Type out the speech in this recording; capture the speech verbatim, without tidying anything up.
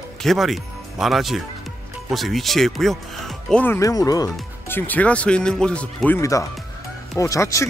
개발이 많아질 곳에 위치해 있고요. 오늘 매물은 지금 제가 서 있는 곳에서 보입니다. 어, 좌측.